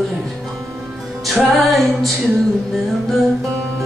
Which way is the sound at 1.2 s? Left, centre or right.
Centre.